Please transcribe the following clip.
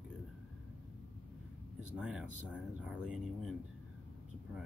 Good. It's night outside. There's hardly any wind. I'm surprised.